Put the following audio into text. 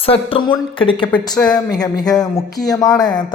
சற்று முன் கிடைக்கப்பெற்ற மிக மிக முக்கியமான.